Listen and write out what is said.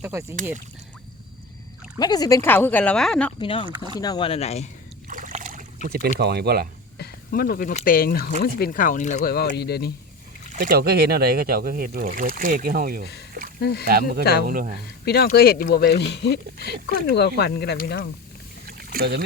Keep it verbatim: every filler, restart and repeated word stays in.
แต่ข่อยสิเฮ็ด มันก็สิเป็นข่าวคือกันละวะเนาะพี่น้องพี่น้องว่าอะไร มันจะเป็นของให้บ่ล่ะ มันบ่เป็นหมกแตงเนาะมันสิเป็นข่าวนี่แหละข่อยเว้าอยู่เดี๋ยวนี้ ก็เจ้าเคยเห็นอะไรก็เจ้าเคยเห็นอยู่เคยเคยเห็นคือเฮาอยู่ ถามมันก็เจ้าเบิ่งดูหา พี่น้องเคยเห็นอยู่บ่แบบนี้ คนหัวขวัญกันนะพี่น้อง ก็จะ